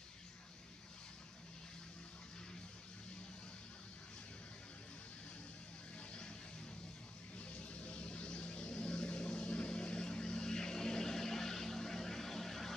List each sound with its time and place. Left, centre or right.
5.9 s vehicle: left
7.3 s vehicle: left; by 12.7 s centre